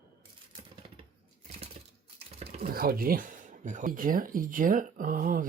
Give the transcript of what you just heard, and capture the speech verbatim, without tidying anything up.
Wychodzi. Wychodzi. Idzie, idzie. O,